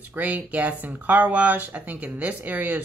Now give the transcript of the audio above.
Great. Gas and car wash, I think in this area is